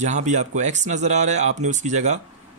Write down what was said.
जहाँ भी आपको x नज़र आ रहा है आपने उसकी जगह।